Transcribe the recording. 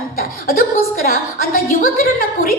ಅಂತ. ಅದಕ್ಕೋಸ್ಕರ ಅಂತ ಯುವಕರನ್ನ ಕುರಿತು.